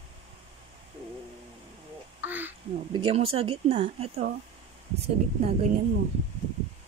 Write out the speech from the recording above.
No, bigyan mo sa gitna. Ito. Sa gitna, ganyan mo.